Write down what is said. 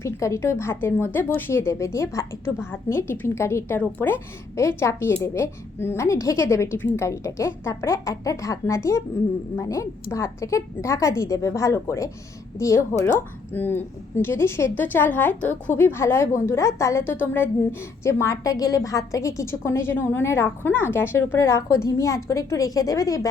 Tiffin কারিটা ওই ভাতের মধ্যে বসিয়ে দেবে, দিয়ে একটু ভাত নিয়ে টিফিন কারিটার ওপরে চাপিয়ে দেবে, মানে ঢেকে দেবে টিফিন কারিটাকে। তারপরে একটা ঢাকনা দিয়ে মানে ভাতটাকে ঢাকা দিয়ে দেবে ভালো করে। দিয়ে হলো যদি সেদ্ধ চাল হয় তো খুবই ভালো হয় বন্ধুরা। তাহলে তো তোমরা যে মাঠটা গেলে ভাতটাকে কিছুক্ষণের জন্য উনুনে রাখো না, গ্যাসের উপরে রাখো, ধিমি আঁচ করে একটু রেখে দেবে, দিয়ে।